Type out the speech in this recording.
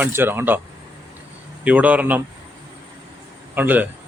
കാണിച്ചു തരാം. കണ്ടോ, ഇവിടെ ഒരെണ്ണം കണ്ടില്ലേ?